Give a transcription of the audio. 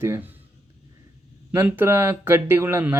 ನಂತರ ಕಡ್ಡಿಗಳನ್ನ.